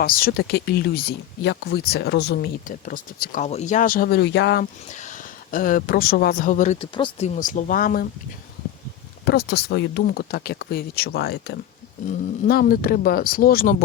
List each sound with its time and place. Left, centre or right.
0.0 s speech: left
5.0 s speech: left
9.2 s speech: left